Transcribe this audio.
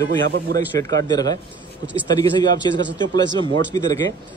देखो यहाँ पर पूरा एक शेड कार्ड दे रखा है, कुछ इस तरीके से भी आप चेंज कर सकते हो। प्लस इसमें मोड्स भी दे रखे हैं।